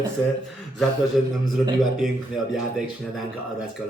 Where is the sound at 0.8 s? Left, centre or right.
Centre.